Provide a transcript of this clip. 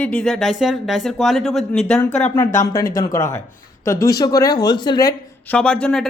ডাইসের কোয়ালিটির উপর নির্ধারণ করে আপনার দামটা নির্ধারণ করা হয়। তো 200 করে হোলসেল রেট সবার জন্য এটা।